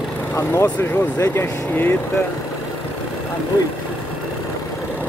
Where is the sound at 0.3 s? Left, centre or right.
Left.